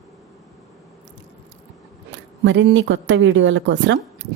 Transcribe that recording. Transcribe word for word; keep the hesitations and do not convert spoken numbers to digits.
మరిన్ని కొత్త వీడియోల కోసం.